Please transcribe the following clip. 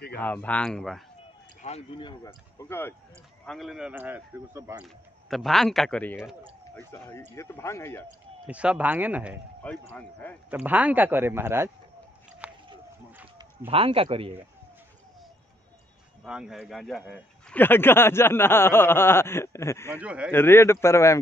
हाँ, भांग बा। भांग दुनिया होगा पंकज, भांग लेना है, देखो सब भांग है। तो भांग का करिएगा? ऐसा है, ये तो भांग है यार। ये सब भांगे ना है। भाई भांग है। तो भांग का करे महाराज, भांग का करिएगा? भांग है, गांजा है। गांजा ना। गांजो है। रेड परवाम।